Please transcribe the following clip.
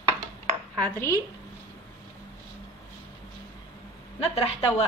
حاضرين. نطرح توا.